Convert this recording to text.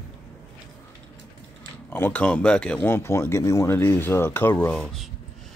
I'm gonna come back at one point and get me one of these coveralls.